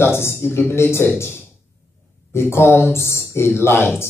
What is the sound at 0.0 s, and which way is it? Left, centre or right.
Speech, left.